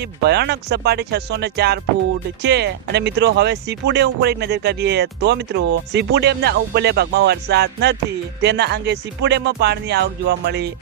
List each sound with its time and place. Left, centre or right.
0.0 s speech: right